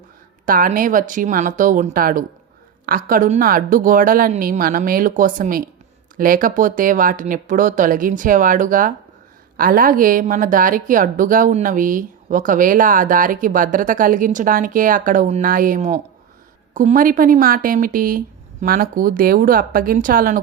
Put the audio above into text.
తానే వచ్చి మనతో ఉంటాడు. అక్కడున్న అడ్డుగోడలన్నీ మన మేలు కోసమే. లేకపోతే వాటినెప్పుడో తొలగించేవాడుగా. అలాగే మన దారికి అడ్డుగా ఉన్నవి ఒకవేళ ఆ దారికి భద్రత కలిగించడానికే అక్కడ ఉన్నాయేమో. కుమ్మరి పని మాటేమిటి? మనకు దేవుడు అప్పగించాలను.